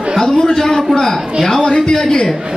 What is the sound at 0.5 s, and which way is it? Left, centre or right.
Speech, centre.